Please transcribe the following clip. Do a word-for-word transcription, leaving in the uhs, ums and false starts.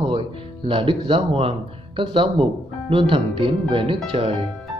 Hội là Đức Giáo Hoàng, các giáo mục luôn thẳng tiến về nước trời.